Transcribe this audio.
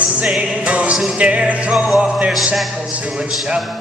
Sing those who dare throw off their shackles, who would shout.